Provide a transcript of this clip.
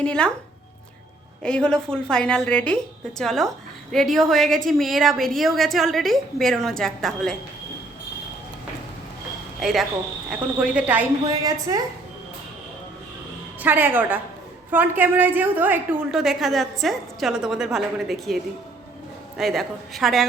নিলাম। এই হলো ফুল ফাইনাল রেডি। তো চলো, রেডিও হয়ে গেছি, মেয়েরা বেরিয়েও গেছে অলরেডি, বেরোনো যাক তাহলে। এই দেখো, এখন ঘড়িতে টাইম হয়ে গেছে 11:30। ফ্রন্ট ক্যামেরায় যেহেতু একটু উল্টো দেখা যাচ্ছে, চলো তোমাদের ভালো করে দেখিয়ে দিই। এই দেখো, 11:30।